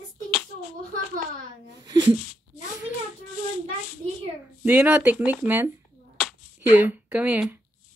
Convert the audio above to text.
This thing's so long. Now we have to run back there. Do you know a technique, man? Here, come here.